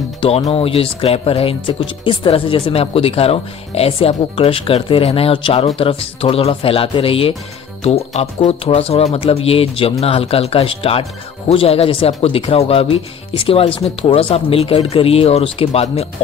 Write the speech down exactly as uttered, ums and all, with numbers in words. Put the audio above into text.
दोनों जो स्क्रैपर है इनसे कुछ इस तरह से जैसे मैं आपको दिखा रहा हूँ ऐसे आपको क्रश करते रहना है और चारों तरफ थोड़ा थोड़ा फैलाते रहिए, तो आपको थोड़ा थोड़ा मतलब ये जमना हल्का हल्का स्टार्ट हो जाएगा जैसे आपको दिख रहा होगा अभी। इसके बाद इसमें थोड़ा सा आप मिल्क ऐड करिए और उसके बाद में।